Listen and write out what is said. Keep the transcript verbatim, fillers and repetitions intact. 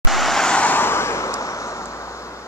(no speech)